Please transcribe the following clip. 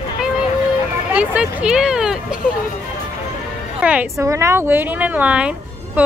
Hi, Rainy. He's so cute. Alright, so we're now waiting in line.